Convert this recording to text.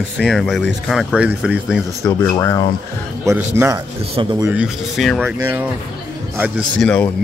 Seeing lately. It's kind of crazy for these things to still be around, but it's not. It's something we are used to seeing right now. I just, you know,